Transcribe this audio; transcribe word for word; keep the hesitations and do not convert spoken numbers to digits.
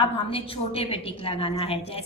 अब हमने छोटे पे टिक लगाना है। जैसे।